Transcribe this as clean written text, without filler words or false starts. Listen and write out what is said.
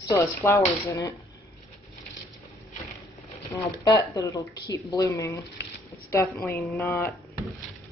Still has flowers in it. And I'll bet that it'll keep blooming. It's definitely not